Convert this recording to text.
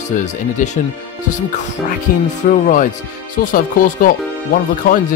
In addition to some cracking thrill rides. It's also, of course, got one of the kinds.